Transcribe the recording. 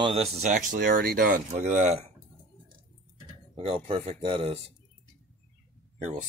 Some of this is actually already done. Look at that. Look how perfect that is. Here, we'll